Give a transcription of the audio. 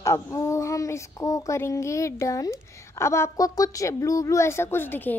अब हम इसको करेंगे डन। अब आपको कुछ ब्लू ब्लू ऐसा कुछ दिखेगा।